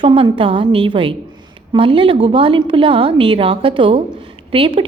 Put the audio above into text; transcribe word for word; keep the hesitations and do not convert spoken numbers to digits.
విశ్వమంతా నీవై. మల్లెల గుబాళింపులా నీ రాకతో రేపటి.